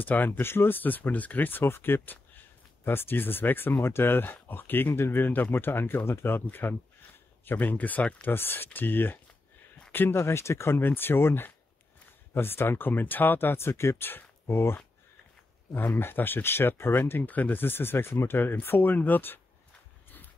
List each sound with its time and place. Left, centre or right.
0.0 s speech: left